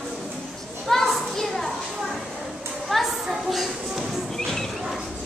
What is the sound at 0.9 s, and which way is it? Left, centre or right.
Children playing, centre.